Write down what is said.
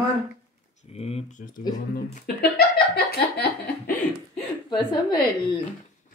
Sí, pues ya estoy grabando. Pásame el.